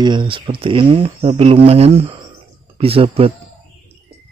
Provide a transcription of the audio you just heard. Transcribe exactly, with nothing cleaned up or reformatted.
Ya seperti ini, tapi lumayan bisa buat.